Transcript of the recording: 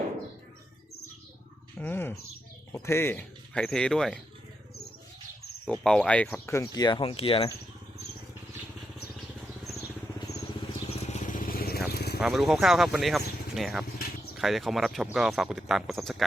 โคตรเท่ไทเทด้วย ตัวเป่าไอครับเครื่องเกียร์ห้องเกียร์นะ นี่ครับมาดูคร่าวๆครับวันนี้ครับเนี่ยครับใครจะเข้ามารับชมก็ฝากกดติดตามกด subscribe.